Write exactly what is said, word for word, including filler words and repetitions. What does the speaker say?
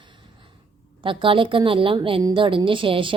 തക്കാളിയൊക്കെ നല്ല വെന്തുടഞ്ഞ ശേഷം.